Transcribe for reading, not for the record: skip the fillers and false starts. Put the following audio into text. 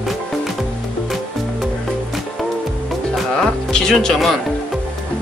자, 기준점은